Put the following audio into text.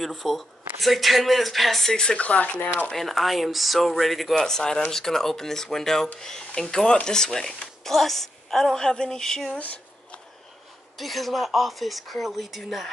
Beautiful. It's like 10 minutes past 6 o'clock now, and I am so ready to go outside. I'm just going to open this window and go out this way. Plus, I don't have any shoes because my office currently do not.